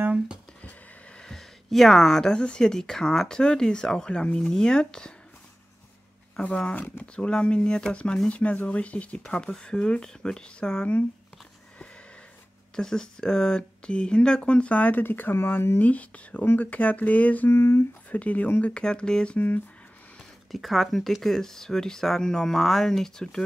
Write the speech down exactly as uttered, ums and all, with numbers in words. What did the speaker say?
Ja, das ist hier die Karte, die ist auch laminiert, aber so laminiert, dass man nicht mehr so richtig die Pappe fühlt, würde ich sagen. Das ist äh, die Hintergrundseite, die kann man nicht umgekehrt lesen. Für die, die umgekehrt lesen, die Kartendicke ist, würde ich sagen, normal, nicht zu dünn.